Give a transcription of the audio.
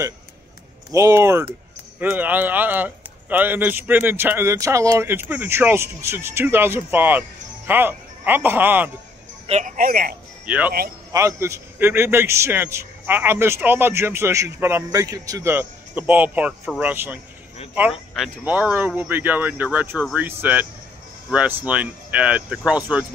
Lord. And it's been in town. It's how long? It's been in Charleston since 2005. How I'm behind, aren't I? Yep. It makes sense. I missed all my gym sessions, but I make it to the ballpark for wrestling. And tomorrow we'll be going to Retro Reset Wrestling at the Crossroads.